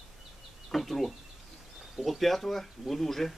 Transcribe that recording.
К утру. 4:30 буду уже.